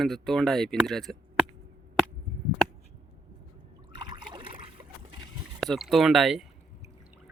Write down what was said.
तोंड आहे पिंजऱ्याचं, तोंड आहे.